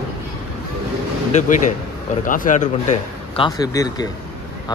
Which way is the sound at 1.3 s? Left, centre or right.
Left.